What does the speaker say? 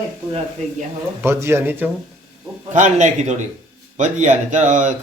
પૂરા થઈ ગયા હો. ભજીયા નીચે હું ખાંડ નાખી થોડી, ભજીયા ને.